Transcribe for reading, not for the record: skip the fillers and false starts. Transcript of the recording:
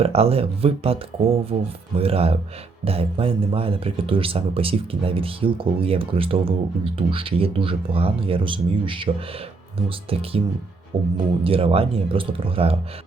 Але випадково вмираю. Да, і в мене немає, наприклад, тої ж самої пасівки на відхил, коли я використовую ульту, що є дуже погано, я розумію, що, ну, з таким обмундіруванням я просто програю.